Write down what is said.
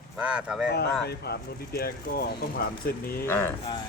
มาถ้าแวะมา ถ้าใครผ่านโนนดินแดงก็ต้องผ่านเส้นนี้ อ่า ใช่